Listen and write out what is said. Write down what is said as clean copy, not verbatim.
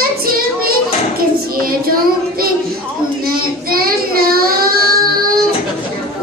To be, 'cause you don't be, let them know.